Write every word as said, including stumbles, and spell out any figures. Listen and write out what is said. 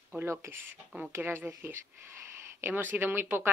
O Loques, como quieras decir. Hemos sido muy pocas.